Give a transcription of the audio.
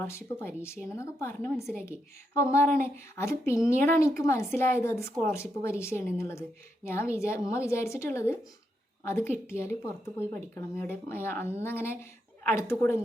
Scholarship പരീക്ഷയാണെന്നൊക്കെ പറഞ്ഞ് മനസ്സിലാക്കി. അപ്പോൾ ഉമ്മ പറയണേ, അത് പിന്നീടാണ് എനിക്ക് മനസ്സിലായത് അത് സ്കോളർഷിപ്പ് പരീക്ഷയാണെന്നുള്ളത്. ഉമ്മ വിചാരിച്ചിട്ടുള്ളത് അത് കിട്ടിയാൽ പുറത്ത് പോയി പഠിക്കണം. എവിടെ അന്നങ്ങനെ അടുത്തു കൂടെ.